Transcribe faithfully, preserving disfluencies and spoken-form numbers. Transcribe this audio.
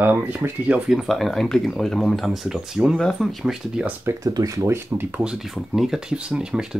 Ich möchte hier auf jeden Fall einen Einblick in eure momentane Situation werfen. Ich möchte die Aspekte durchleuchten, die positiv und negativ sind. Ich möchte